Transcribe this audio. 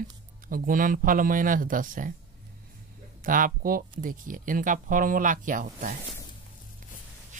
गुणनफल -10 है। तो आपको देखिए इनका फॉर्मूला क्या होता है।